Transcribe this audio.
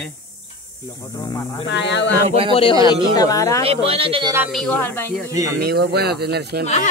Los otros más rápido. Vaya, pues por eso le quita barato. Es bueno tener amigos, albañiles. Sí. Amigos es bueno tener siempre.